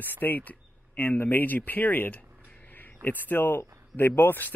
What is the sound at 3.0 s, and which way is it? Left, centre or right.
A man's voice, left.